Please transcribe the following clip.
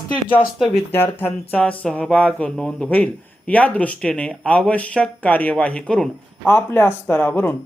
जास्तीत जास्त विद्यार्थ्यांचा सहभाग नोंद होईल या दृष्टीने आवश्यक कार्यवाही करून आपल्या स्तरावरून.